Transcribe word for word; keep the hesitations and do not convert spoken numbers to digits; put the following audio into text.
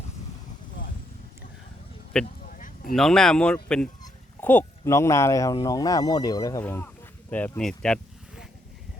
เป็น หนองนาโมเป็นโคกหนองนาเลยครับหนองนาโมเดลเลยครับผมแบบนี้จัด